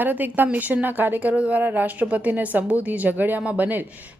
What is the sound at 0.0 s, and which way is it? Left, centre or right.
A woman's voice, right.